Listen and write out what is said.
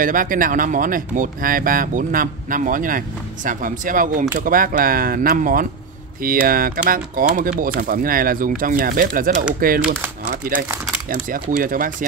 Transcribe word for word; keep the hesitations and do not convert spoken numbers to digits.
Cho bác cái nạo năm món này, một hai ba bốn năm, năm món như này. Sản phẩm sẽ bao gồm cho các bác là năm món. Thì các bác có một cái bộ sản phẩm như này là dùng trong nhà bếp là rất là ok luôn. Đó thì đây em sẽ khui ra cho bác xem.